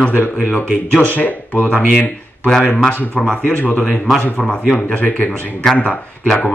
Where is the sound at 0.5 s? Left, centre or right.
Centre.